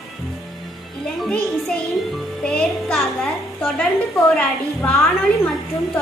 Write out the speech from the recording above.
இலங்கை இசையின் பெயருக்காக தொடர்ந்து போராடி வானொலி மற்றும்.